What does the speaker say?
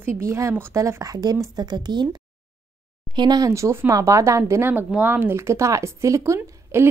بيها مختلف احجام السكاكين. هنا هنشوف مع بعض عندنا مجموعة من القطع السيليكون اللي.